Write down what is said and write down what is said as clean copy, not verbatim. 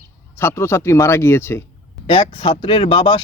ছাত্রছাত্রী মারা গিয়েছে। এক ছাত্রের বাবা।